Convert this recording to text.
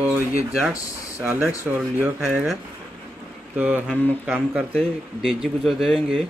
तो ये Jacques, Alex और लियो खाएगा। तो हम काम करते डेजी को जो देंगे।